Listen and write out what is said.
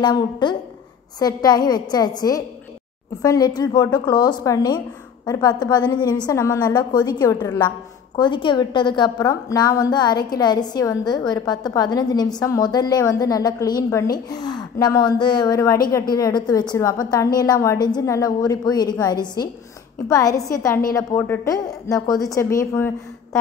எல்லாம் விட்டு செட்டாகி வச்சாச்சு. இப்போ லிட்டில் போட்டு க்ளோஸ் பண்ணி ஒரு 10-15 நிமிஷம் நம்ம நல்லா கொதிக்க விட்டுடலாம். கொதிக்க விட்டதுக்கப்புறம் நான் வந்து 1/2 கிலோ அரிசியை வந்து ஒரு 10-15 நிமிஷம் முதல்ல வந்து நல்லா க்ளீன் பண்ணி நம்ம வந்து ஒரு வடிகட்டியில் எடுத்து வச்சுருவோம். அப்போ தண்ணியெல்லாம் வடிஞ்சு நல்லா ஊறி போய் இருக்கும் அரிசி. இப்போ அரிசியை தண்ணியில் போட்டுட்டு இந்த கொதித்த பீஃபு.